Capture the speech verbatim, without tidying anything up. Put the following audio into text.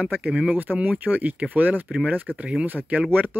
Planta que a mí me gusta mucho y que fue de las primeras que trajimos aquí al huerto.